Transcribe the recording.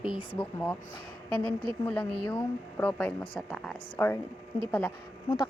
Facebook mo. And then, click mo lang yung profile mo sa taas. Or, hindi pala, punta